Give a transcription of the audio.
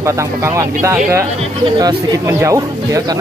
Batang Pekalongan. Kita agak sedikit menjauh ya karena